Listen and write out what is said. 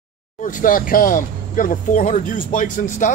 Sports.com. We've got over 400 used bikes in stock.